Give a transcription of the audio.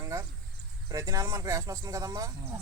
ప్రతి నెల మనకు రేషన్ వస్తుంది కదమ్మా.